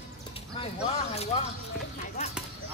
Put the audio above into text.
Hay quá, hay quá. Hay quá.